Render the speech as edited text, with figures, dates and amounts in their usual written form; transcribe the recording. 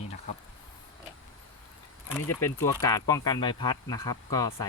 นี่นะครับ อันนี้จะเป็นตัวกาดป้องกันใบพัดนะครับ ก็ใส่